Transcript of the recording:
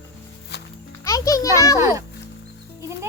ഇതാണ് സാധനം. ഇതിന്റെ.